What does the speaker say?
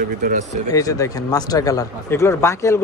ভিতরে আসছে। এই যে দেখেন মাস্টার কালার, এগুলোর বাকেল।